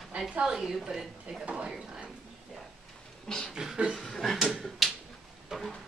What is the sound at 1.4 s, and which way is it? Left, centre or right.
Speech, right.